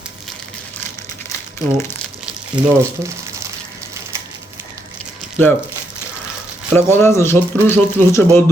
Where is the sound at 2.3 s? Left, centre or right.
Centre.